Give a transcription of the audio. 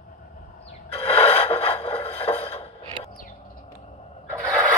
(no speech)